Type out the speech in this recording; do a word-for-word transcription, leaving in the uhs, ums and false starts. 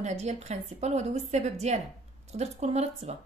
هذه هي ال principale وهذا هو السبب ديالها. تقدر تكون مرتبه.